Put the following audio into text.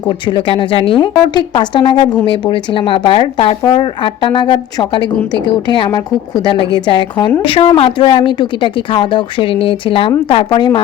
করছিল কেন জানি। ঠিক 5টা নাগাদ ঘুমিয়ে পড়েছিলাম আবার। তারপর 8টা নাগাদ সকালে ঘুম থেকে উঠে আমার খুব ক্ষুধা লেগে যায়। এখন সব মাত্রই আমি টুকিটাকি খাওয়া দাওয়া সেরে নিয়েছিলাম। তারপরে মা